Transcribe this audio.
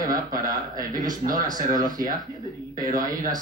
Para el virus, no la serología, pero hay una